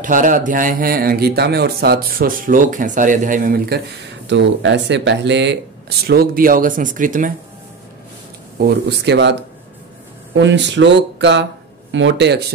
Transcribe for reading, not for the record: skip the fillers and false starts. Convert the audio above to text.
18 अध्याय हैं गीता में और 700 श्लोक हैं सारे अध्याय में मिलकर। तो ऐसे पहले श्लोक दिया होगा संस्कृत में और उसके बाद उन श्लोक का मोटे अक्षर।